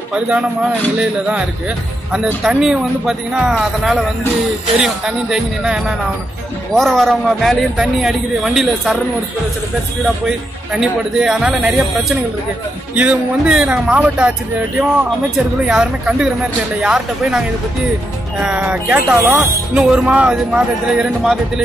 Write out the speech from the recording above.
பரிதானமான நிலையில தான் இருக்குது. அந்த தண்ணி வந்து பார்த்தீங்கன்னா அதனால் வந்து தெரியும், தண்ணி தேங்கி நின்னா என்ன ஆகணும். ஓர வரவங்க மேலேயும் தண்ணி அடிக்குது, வண்டியில் சர்ன்னு ஒரு சில பேர் ஸ்பீடாக போய் தண்ணி படுது. அதனால் நிறைய பிரச்சனைகள் இருக்குது. இது வந்து நாங்கள் மாவட்ட ஆட்சியர்கிட்டையும் அமைச்சர்களும் யாருமே கண்டுக்கிற மாதிரி தெரியல. யார்கிட்ட போய் நாங்கள் இதை பற்றி கேட்டாலும் இன்னும் ஒரு மாதத்தில் 2 மாதத்தில்.